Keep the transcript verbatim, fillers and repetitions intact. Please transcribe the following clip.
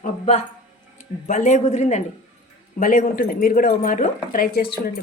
అబ్బా భలే కుదిరిందండి, భలే ఉంటుంది. మీరు కూడా ఓ మారు ట్రై చేసి చూడండి.